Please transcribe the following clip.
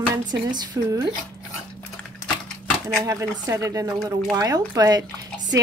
In his food, and I haven't said it in a little while, but